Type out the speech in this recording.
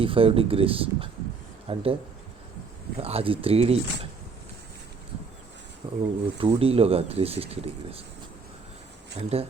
5 degrees అంటే అది 3D, 2Dలో కాదు, 360 డిగ్రీస్ అంటే.